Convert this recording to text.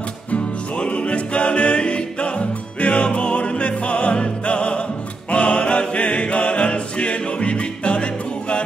Solo una escalerita de amor me falta para llegar al cielo, vidita de tu.